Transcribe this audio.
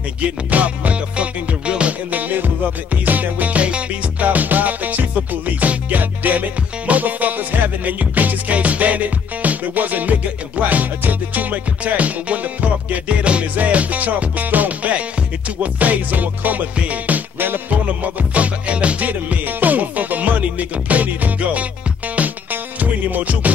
And getting popped like a fucking gorilla in the middle of the East, and we can't be stopped by the chief of police. God damn it, motherfuckers have it and you bitches can't stand it. There was a nigga in black attempted to make attack, but when the pump got dead on his ass, the chump was thrown back into a phase or a coma then. Ran up on a motherfucker and I did him in. One for the money, nigga, plenty to go. 20 more troopers.